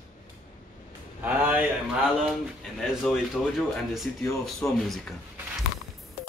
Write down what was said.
Hi, I'm Alan, and as Zoe told you, I'm the CTO of Sua Música.